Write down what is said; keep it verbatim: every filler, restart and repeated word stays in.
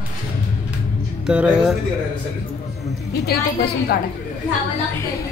तर इथे इथे बसून काढा.